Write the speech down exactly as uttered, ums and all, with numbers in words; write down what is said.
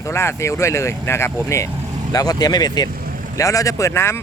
โซล่าเซลล์ด้วยเลยนะครับผมนี่เราก็เตรียมไม่เบ็ดเสร็จ แล้วเราจะเปิดน้ำ